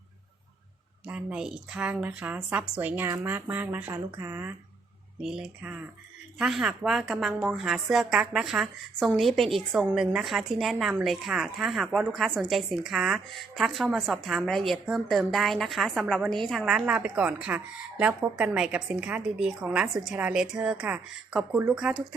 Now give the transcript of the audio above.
ด้านในอีกข้างนะคะ ซับสวยงามมากๆนะคะ ลูกค้า นี่เลยค่ะ ถ้าหากว่ากำลังมองหาเสื้อกั๊กนะคะ ทรงนี้เป็นอีกทรงหนึ่งนะคะที่แนะนำเลยค่ะ ถ้าหากว่าลูกค้าสนใจสินค้า ทักเข้ามาสอบถามรายละเอียดเพิ่มเติมได้นะคะสำหรับวันนี้ทางร้านลาไปก่อนค่ะ แล้วพบกันใหม่กับสินค้าดีๆของร้านสุชาดาเลเทอร์ค่ะ ขอบคุณลูกค้าทุกท่าน